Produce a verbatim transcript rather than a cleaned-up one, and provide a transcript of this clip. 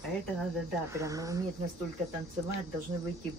А это надо, да, прям уметь настолько танцевать, должны выйти.